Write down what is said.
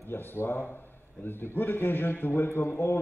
Hier soir. And it's a good occasion to welcome all.